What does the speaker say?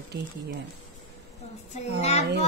Here.